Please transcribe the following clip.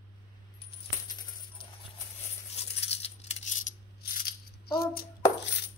Op.